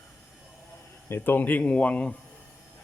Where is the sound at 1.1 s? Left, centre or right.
Left.